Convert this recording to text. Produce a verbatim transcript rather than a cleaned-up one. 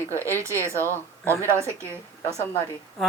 그 엘지에서 어미랑 새끼 여섯 마리.